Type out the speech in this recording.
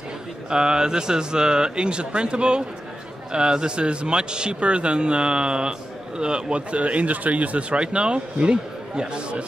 This is inkjet printable. This is much cheaper than what the industry uses right now. Really? Yes, it's